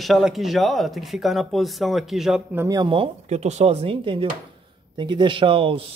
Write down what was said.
Deixar ela aqui já, ó, ela tem que ficar na posição aqui já na minha mão, porque eu tô sozinho, entendeu? Tem que deixar os